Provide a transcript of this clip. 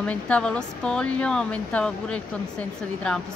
Aumentava lo spoglio, aumentava pure il consenso di Trump.